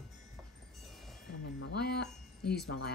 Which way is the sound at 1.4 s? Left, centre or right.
Left.